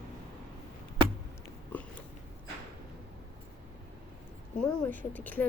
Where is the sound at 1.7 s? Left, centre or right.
Centre.